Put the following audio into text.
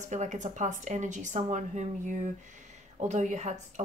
Feel like it's a past energy, someone whom you, although you had a